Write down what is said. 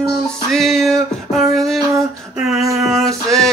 See you. I really wanna see.